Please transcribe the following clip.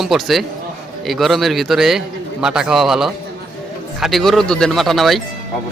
পড়ছে, এই গরমের ভিতরে মাঠা খাওয়া ভালো। খাঁটি গরুর দুধের মাঠা না ভাই?